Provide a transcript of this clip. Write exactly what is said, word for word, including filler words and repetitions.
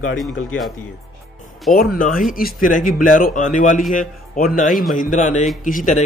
गाड़ी निकल के आती है। और ना ही इस तरह की बोलेरो आने वाली है और ना ही महिंद्रा ने किसी तरह।